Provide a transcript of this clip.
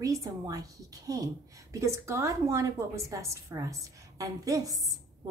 Reason why he came, because God wanted what was best for us, and this